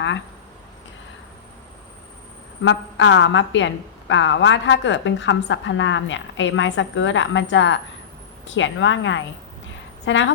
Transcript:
มาเปลี่ยนว่าถ้าเกิดเป็นคำสรรพนามเนี่ยไอ้ my skirt อ่ะมันจะ เขียนว่าไง ฉะนั้นเขา